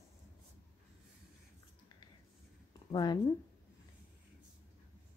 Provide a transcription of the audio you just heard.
1.